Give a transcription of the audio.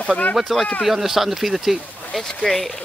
I mean, what's it like to be on this undefeated team? It's great.